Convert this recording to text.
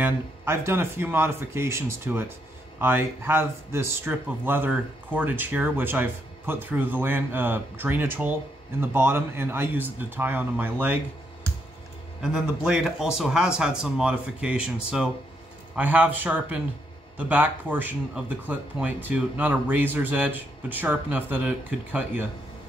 And I've done a few modifications to it. I have this strip of leather cordage here, which I've put through the land drainage hole in the bottom, and I use it to tie onto my leg. And then the blade also has had some modifications. So I have sharpened the back portion of the clip point to not a razor's edge, but sharp enough that it could cut you.